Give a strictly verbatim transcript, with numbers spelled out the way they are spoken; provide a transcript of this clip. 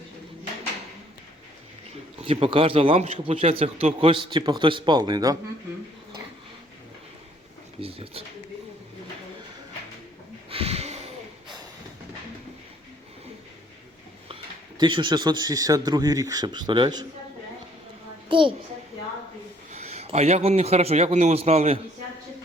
Типа каждая лампочка, получается, хто, хтось, типа хтось спалений, да? Пиздец. тисяча шістсот шістдесят другий рік ще, представляєш? Ти. А як вони, хорошо, як вони узнали?